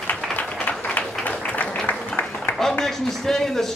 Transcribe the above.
Up next, we stay in the